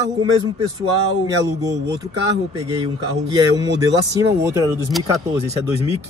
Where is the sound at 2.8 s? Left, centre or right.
Centre.